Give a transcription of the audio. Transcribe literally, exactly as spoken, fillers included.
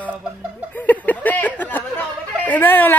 Hindi, wala.